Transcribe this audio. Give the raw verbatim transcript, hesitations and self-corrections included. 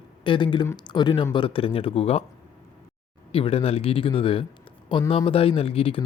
ഏതെങ്കിലും ഒരു നമ്പർ തിരഞ്ഞെടുക്കുക. ഇവിടെ നൽകിയിരിക്കുന്നത് ഒന്നാമതായി നൽകിയിരിക്കുന്ന.